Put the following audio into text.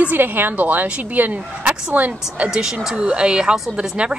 Easy to handle. She'd be an excellent addition to a household that has never